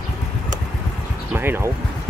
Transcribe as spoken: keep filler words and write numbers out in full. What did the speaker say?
Máy nổ.